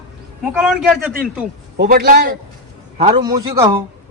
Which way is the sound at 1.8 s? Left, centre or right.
Right.